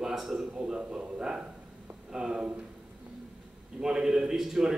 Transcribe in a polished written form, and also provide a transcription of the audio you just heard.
Glass doesn't hold up well with that. You want to get at least 200